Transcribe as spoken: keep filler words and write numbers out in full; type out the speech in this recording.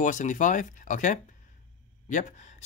four seventy-five, okay. Yep.